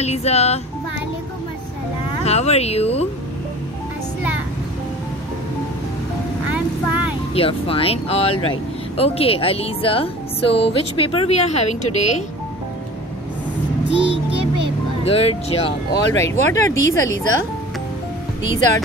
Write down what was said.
Aliza. Walaikum assalam. How are you? Assalam. I'm fine. You're fine. All right. Okay, Aliza. So, which paper we are having today? GK paper. Good job. All right. What are these, Aliza? These are